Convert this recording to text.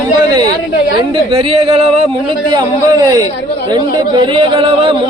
50. ரெண்டு பெரிய கலவா 350. ரெண்டு பெரிய கலவா.